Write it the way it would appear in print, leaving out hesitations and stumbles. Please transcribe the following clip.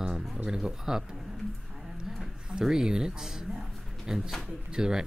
We're going to go up 3 units and to the right.